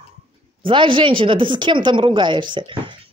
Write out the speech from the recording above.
Злая женщина, ты с кем там ругаешься?